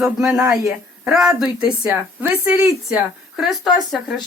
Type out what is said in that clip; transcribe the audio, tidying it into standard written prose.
Обминає. Радуйтеся, веселіться, Христос ся хрещає.